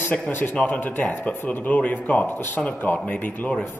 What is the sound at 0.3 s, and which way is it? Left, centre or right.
Speech, left.